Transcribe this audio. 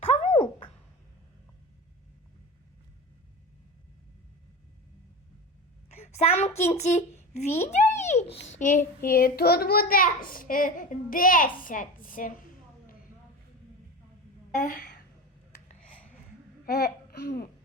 Павук. В самому кінці відео і тут буде 10.